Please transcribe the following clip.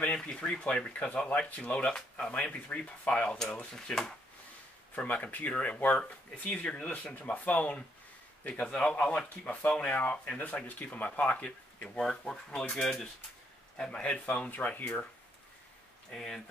An MP3 player because I like to load up my MP3 files that I listen to from my computer at work. It's easier to listen to my phone because I like to keep my phone out, and this I just keep in my pocket. It works really good. Just have my headphones right here, and